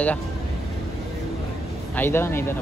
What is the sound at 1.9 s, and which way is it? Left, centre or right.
Speech, centre.